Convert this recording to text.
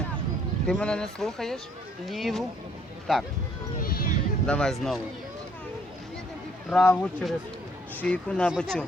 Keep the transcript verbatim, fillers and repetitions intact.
Ти мене не слухаєш? Ліву. Так. Давай знову. Праву через шийку на бочок.